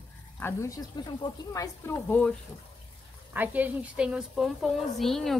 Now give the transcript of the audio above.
A Duchess puxa um pouquinho mais pro roxo. Aqui a gente tem os pomponzinhos.